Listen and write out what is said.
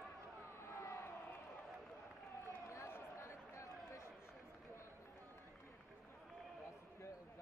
Нямаше да стане така, ако беше дошъл с кола.